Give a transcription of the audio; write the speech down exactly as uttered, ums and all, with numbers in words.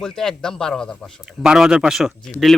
বলতে একদম বারো হাজার পাঁচশো টাকা। বারো হাজার পাঁচশো। জি। ডেলিভারি।